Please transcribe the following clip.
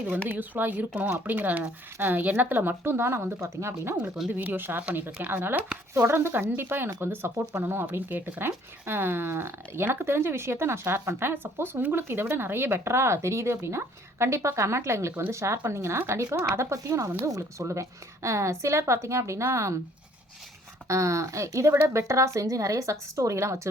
இது வந்து யூஸ்ஃபுல்லாக இருக்கணும் அப்படிங்கிற எண்ணத்தில் மட்டும்தான் நான் வந்து பார்த்திங்க அப்படின்னா உங்களுக்கு வந்து வீடியோ ஷேர் பண்ணிகிட்டு இருக்கேன். அதனால் தொடர்ந்து கண்டிப்பாக எனக்கு வந்து சப்போர்ட் பண்ணணும் அப்படின்னு கேட்டுக்கிறேன். எனக்கு தெரிஞ்ச விஷயத்தை நான் ஷேர் பண்ணுறேன். சப்போஸ் உங்களுக்கு இதை விட நிறைய பெட்டராக தெரியுது அப்படின்னா கண்டிப்பாக கமெண்ட்டில் எங்களுக்கு வந்து ஷேர் பண்ணிங்கன்னா கண்டிப்பாக அதை பற்றியும் நான் வந்து உங்களுக்கு சொல்லுவேன். சிலர் பார்த்திங்க அப்படின்னா இதை விட பெட்டராக செஞ்சு நிறைய சக்ஸஸ் ஸ்டோரியெல்லாம் வச்சு.